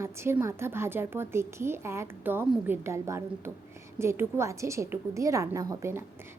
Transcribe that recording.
মাছের মাথা ভাজার পর দেখি একদম মুগের ডাল বাড়ন্ত, যেটুকু আছে সেটুকু দিয়ে রান্না হবে না।